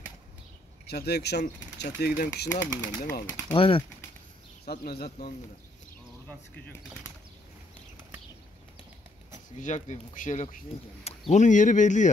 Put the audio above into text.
Çatıya giden kuşun abi bunlar değil mi abi? Aynen. Satma satma 10 lira. Oradan sıkacak. Sıkacak değil, bu kuş öyle kuş değil ki. Bunun yeri belli ya.